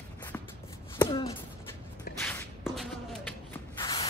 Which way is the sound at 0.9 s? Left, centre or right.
Centre.